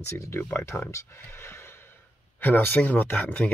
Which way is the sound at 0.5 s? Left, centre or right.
Left.